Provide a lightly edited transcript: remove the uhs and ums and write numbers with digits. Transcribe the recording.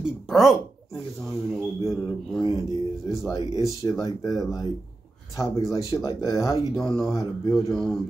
Be broke. Niggas don't even know what building a brand is. It's like, it's shit like that, like topics like shit like that. How you don't know how to build your own